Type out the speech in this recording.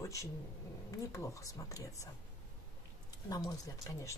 Очень неплохо смотреться. На мой взгляд, конечно.